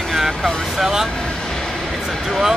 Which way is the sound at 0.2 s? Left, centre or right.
Centre.